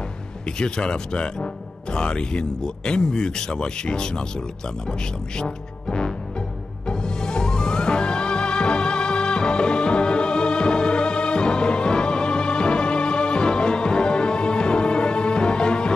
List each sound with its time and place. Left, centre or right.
0.6 s speech: left
5.4 s music: left